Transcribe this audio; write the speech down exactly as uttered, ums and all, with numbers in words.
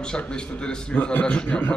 Bıçakla işte derisini yüzerler, şunu yapar.